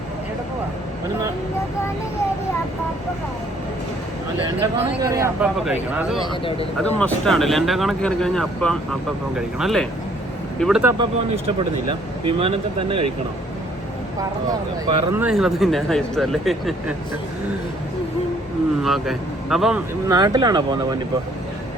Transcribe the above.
എവിടെ പോവാ? ലെൻഡക്കോണ കയറി അപ്പപ്പം കഴിക്കണം. അത് മസ്റ്റാണ്. ലെൻഡക്കോണ കയറി കഴിഞ്ഞാൽ അപ്പം കഴിക്കണം അല്ലേ? ഇവിടുത്തെ അപ്പം ഒന്നും ഇഷ്ടപ്പെടുന്നില്ല, വിമാനത്തിൽ തന്നെ കഴിക്കണം. പറന്ന് പിന്നെ ഇഷ്ടമല്ലേ? ഓക്കെ. അപ്പം നാട്ടിലാണോ പോകുന്നത് പൊന്നിപ്പോ?